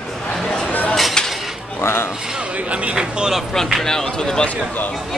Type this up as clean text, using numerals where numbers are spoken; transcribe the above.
Wow. No, I mean, you can pull it up front for now until the bus comes off.